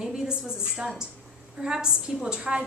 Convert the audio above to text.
Maybe this was a stunt. Perhaps people tried.